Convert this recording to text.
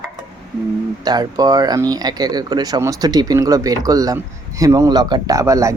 তারপর আমি একে একে করে সমস্ত টিফিনগুলো বের করলাম এবং লকারটা আবার লাগিয়ে।